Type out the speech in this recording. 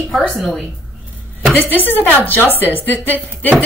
Personally. This is about justice. This